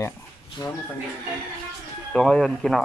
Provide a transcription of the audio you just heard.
So ngayon,